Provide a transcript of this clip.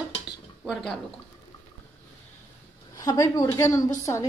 وارجع لكم حبايبي. ورجعنا نبص عليها.